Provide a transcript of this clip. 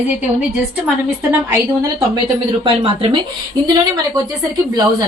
అయితే ఉంది. జస్ట్ మనం ఇస్తున్నాం ₹599 మాత్రమే. ఇందులోనే మనకు వచ్చేసరికి బ్లౌజ్.